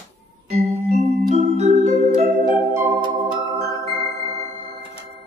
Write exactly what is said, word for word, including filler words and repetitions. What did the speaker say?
(no speech)